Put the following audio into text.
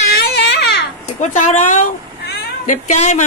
Thì có sao đâu. Đẹp trai mà.